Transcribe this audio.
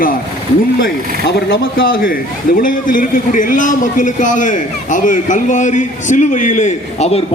உண்மை. அவர் நமக்காக, இந்த உலகத்தில் இருக்கக்கூடிய எல்லா மக்களுக்காக அவர் கல்வாரி சிலுவையிலே அவர்.